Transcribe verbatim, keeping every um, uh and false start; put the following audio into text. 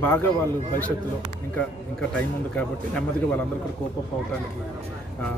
బాగా వాళ్ళు భవిష్యత్తులో ఇంకా ఇంకా టైం ఉంది కాబట్టి నెమ్మదిగా వాళ్ళందరూ కూడా కోపప్ అవటానికి.